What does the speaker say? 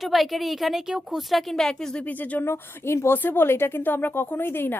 পাইকারি, এখানে কেউ খুচরা কিংবা এক পিস দুই পিসের জন্য ইম্পসিবল, এটা কিন্তু আমরা কখনোই দেই না।